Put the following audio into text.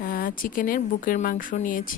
চিকেনের বুকের মাংস নিয়েছি।